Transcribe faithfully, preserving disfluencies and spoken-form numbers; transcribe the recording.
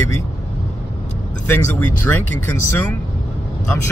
The things that we drink and consume, I'm sure.